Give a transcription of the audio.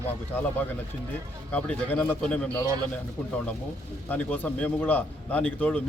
మాకు చాలా బాగా నచ్చింది. కాబట్టి జగనన్నతోనే మేము నడవాలని అనుకుంటా ఉన్నాము. దానికోసం మేము కూడా దానికి తోడు.